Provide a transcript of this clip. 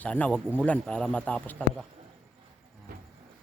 Sana wag umulan para matapos talaga.